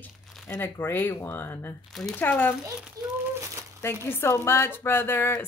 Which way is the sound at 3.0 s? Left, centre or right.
Right.